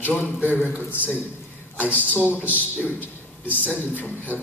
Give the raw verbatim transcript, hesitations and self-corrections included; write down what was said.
John bare record, saying, I saw the Spirit descending from heaven.